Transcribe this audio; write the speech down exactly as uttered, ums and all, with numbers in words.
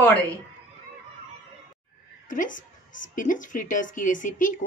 পরে। Crisp spinach fritters की recipe को।